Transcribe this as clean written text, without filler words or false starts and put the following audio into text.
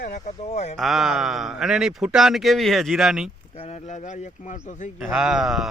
હા, અને એની ફૂટાન કેવી છે જીરાની? એટલે એક માળ તો થઈ ગયો. હા.